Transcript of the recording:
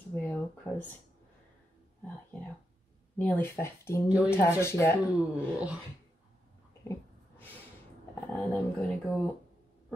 Well, because, you know, nearly 15, no tash yet. Cool. Okay. And I'm going to go